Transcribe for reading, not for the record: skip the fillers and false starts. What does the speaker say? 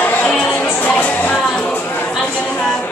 And next, I'm gonna have.